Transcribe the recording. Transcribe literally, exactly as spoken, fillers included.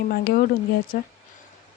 मागे ओढून घ्यायचा.